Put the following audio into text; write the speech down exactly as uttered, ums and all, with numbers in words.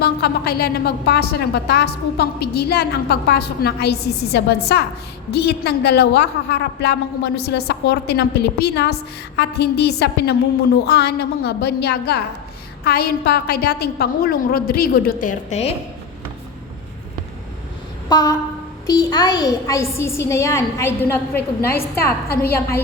Kamakailan na magpasa ng batas upang pigilan ang pagpasok ng I C C sa bansa. Giit ng dalawa, haharap lamang umano sila sa Korte ng Pilipinas at hindi sa pinamumunuan ng mga banyaga. Ayon pa kay dating Pangulong Rodrigo Duterte, Pa P I I C C na yan, I do not recognize that. Ano yung I